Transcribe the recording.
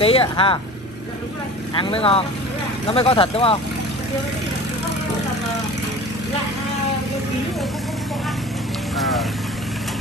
Ký á ha. Ăn mới ngon, nó mới có thịt đúng không? À.